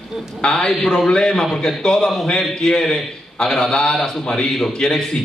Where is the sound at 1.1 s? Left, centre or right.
Centre.